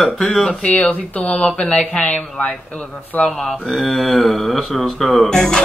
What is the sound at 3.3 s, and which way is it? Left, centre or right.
Music, centre.